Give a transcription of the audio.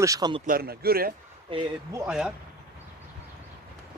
Alışkanlıklarına göre bu ayar.